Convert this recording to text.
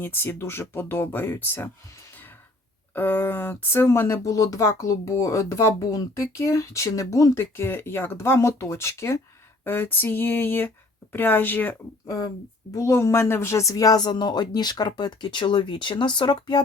Ці дуже подобаються. Це в мене було два бунтики, чи не бунтики, як два моточки цієї пряжі. Було в мене вже зв'язано одні шкарпетки чоловічі на 45.